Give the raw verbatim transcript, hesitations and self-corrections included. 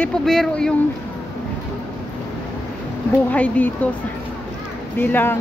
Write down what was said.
Hindi po biro yung buhay dito sa, bilang.